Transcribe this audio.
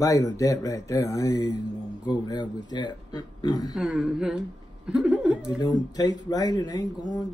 Bite of that right there. I ain't gonna go there with that. If it don't taste right, it ain't going.